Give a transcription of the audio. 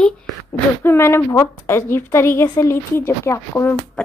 जो कि मैंने बहुत अजीब तरीके से ली थी, जो कि आपको मैं।